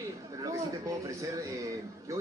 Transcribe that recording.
Pero lo que sí te puedo ofrecer, yo